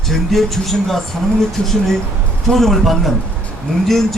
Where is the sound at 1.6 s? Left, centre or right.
Centre.